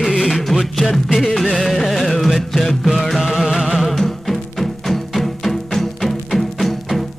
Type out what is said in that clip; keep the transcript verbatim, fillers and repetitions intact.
உச்சத்தில வச்ச கொடம்.